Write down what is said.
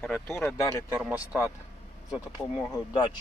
Температура, далі термостат за допомогою датчика.